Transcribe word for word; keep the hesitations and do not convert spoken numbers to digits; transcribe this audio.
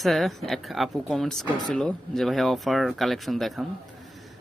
এক আপু কমেন্টস করছিল যে ভাইয়া অফার কালেকশন দেখান।